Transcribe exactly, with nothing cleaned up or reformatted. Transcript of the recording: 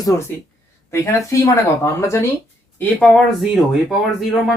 ধরছি। তো এখানে থ্রি মানে কত? আমরা জানি a power zero, a power zero মানে।